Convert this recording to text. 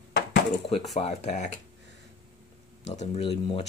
Little quick 5-pack. Nothing really much.